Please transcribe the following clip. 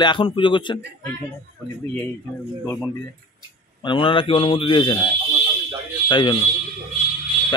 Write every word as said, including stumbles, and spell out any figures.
এখন পুজো করছেন? এইখানে এইখানে দোল মন্দিরে। মানে ওনারা কি অনুমতি দিয়েছেন তাই জন্য? তা।